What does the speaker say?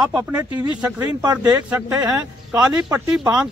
आप अपने TV screen पर देख सकते हैं, काली पट्टी बांध।